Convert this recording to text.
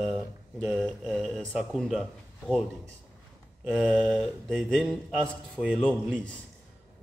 Sakunda Holdings. They then asked for a long lease.